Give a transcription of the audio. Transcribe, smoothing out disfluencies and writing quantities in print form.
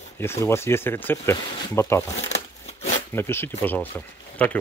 Если у вас есть рецепты батата, напишите, пожалуйста, как его.